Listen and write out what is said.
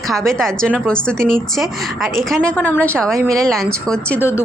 খাবে তার জন্য প্রস্তুতি নিচ্ছে। আর এখানে এখন আমরা সবাই মিলে লাঞ্চ করছি। তো।